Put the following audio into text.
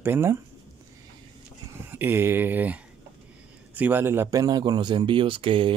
Pena. Sí vale la pena con los envíos que